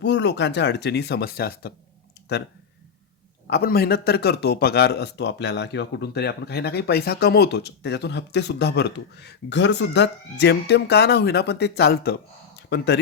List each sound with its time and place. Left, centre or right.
0.0 s a man's voice: left
3.4 s a man's voice: left